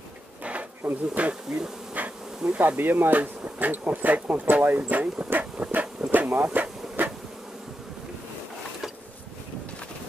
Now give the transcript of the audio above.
Chamezinho tranquilo. Muita abelha, mas a gente consegue controlar ele bem. Com fumaça.